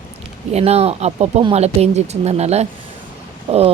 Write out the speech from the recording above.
ஏன்னா அப்பப்போ மழை பெஞ்சிட்டு இருந்தனால.